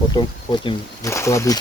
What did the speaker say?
Потім відкладуть.